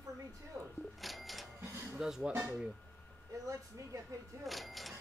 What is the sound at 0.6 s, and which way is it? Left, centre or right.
Speech, centre.